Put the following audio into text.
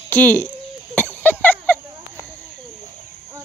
ກີ້.